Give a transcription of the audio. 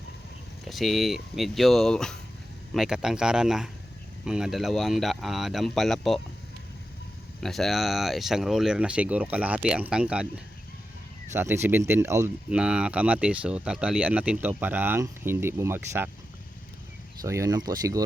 Kasi medyo may katangkaran na, mga dalawang dampal na po. Nasa isang roller na siguro kalahati ang tangkad sa ating 17 old na kamatis. So tatalian natin to parang hindi bumagsak. So yun lang po siguro.